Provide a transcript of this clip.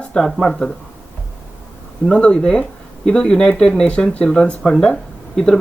Start ಮಾಡ್ತದೆ. ಇನ್ನೊಂದು ಇದೆ, ಇದು United nation children's fund. ಇದ್ರ.